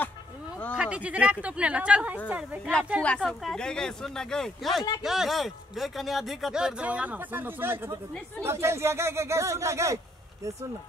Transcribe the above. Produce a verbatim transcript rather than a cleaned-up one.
खटी चीज राख तो अपने ला चल लफुआ सब। गए गए सुन ना गए गए गए गए कने अधिक तोड़ देबो यार। सुन ना सुन ना, तब चल जिया। गए गए गए सुन ना गए गए सुन ना।